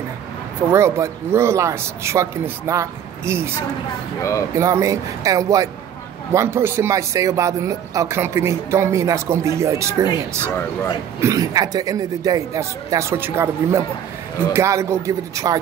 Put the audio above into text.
For real, but realize trucking is not easy. You know what I mean? And what one person might say about a company don't mean that's going to be your experience. Right, right. At the end of the day, that's what you got to remember. You got to go give it a try.